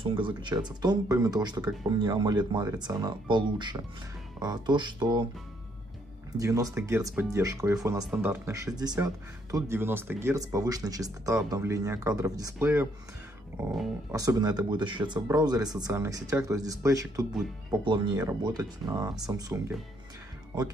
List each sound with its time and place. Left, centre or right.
0.0 s speech: right
6.3 s speech: centre